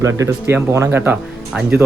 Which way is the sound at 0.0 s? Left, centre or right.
Right.